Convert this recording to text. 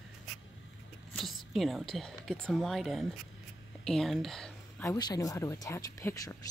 Just, you know, to get some light in. And I wish I knew how to attach pictures.